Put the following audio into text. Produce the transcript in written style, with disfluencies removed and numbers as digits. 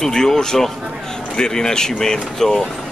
Studioso del Rinascimento.